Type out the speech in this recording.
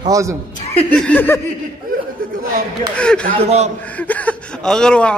حازم. انتظار. آخر واحد.